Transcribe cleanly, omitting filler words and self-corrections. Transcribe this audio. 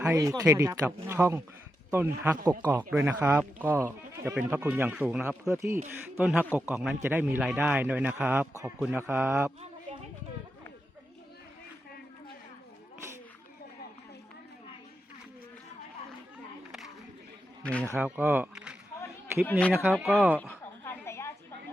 ให้เครดิตกับช่องต้นฮักกกอกด้วยนะครับ ก็จะเป็นพระคุณอย่างสูงนะครับ เพื่อที่ต้นฮักกกอกนั้นจะได้มีรายได้ด้วยนะครับ ขอบคุณนะครับ นี่นะครับก็ คลิปนี้นะครับก็